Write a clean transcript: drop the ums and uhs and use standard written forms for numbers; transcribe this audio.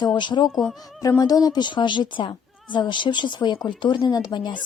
Цього ж року Примадонна пішла з життя, залишивши своє культурне надбання.